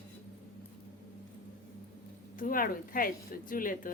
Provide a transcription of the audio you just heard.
ધુવાડો થાય તો ચૂલે તો.